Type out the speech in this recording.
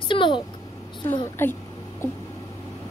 Sumahok. Sumahok. Ay.